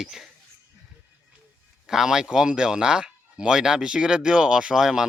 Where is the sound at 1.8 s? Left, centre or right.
Centre.